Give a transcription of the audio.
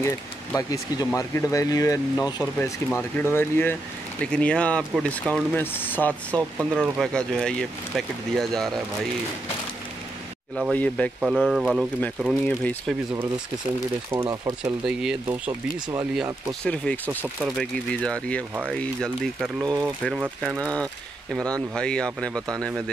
बाकी इसकी जो मार्केट वैल्यू है 900 रुपये इसकी मार्केट वैल्यू है, लेकिन यहाँ आपको डिस्काउंट में 715 रुपये का जो है ये पैकेट दिया जा रहा है भाई। इसके अलावा ये बैक पार्लर वालों की मैकरोनी है भाई, इस पर भी ज़बरदस्त किस्म की डिस्काउंट ऑफ़र चल रही है। 220 वाली आपको सिर्फ 170 रुपये की दी जा रही है भाई। जल्दी कर लो, फिर मत कहना इमरान भाई आपने बताने में।